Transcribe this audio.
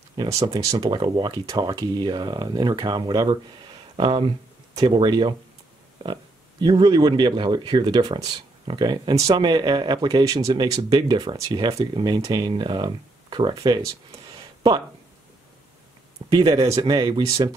You know, something simple like a walkie-talkie, an intercom, whatever, table radio. You really wouldn't be able to hear the difference. Okay, in some applications it makes a big difference. You have to maintain correct phase. But be that as it may, we simply